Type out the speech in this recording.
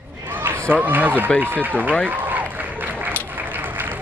Sutton has a base hit to right.